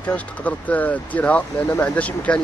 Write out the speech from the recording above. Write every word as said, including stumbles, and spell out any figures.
كانش تقدر ديرها لأن ما عندهاش إمكانية.